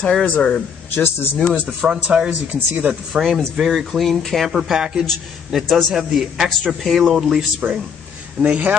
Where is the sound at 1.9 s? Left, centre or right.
Centre.